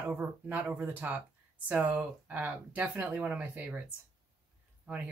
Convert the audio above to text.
Not over the top. So definitely one of my favorites. I want to hear.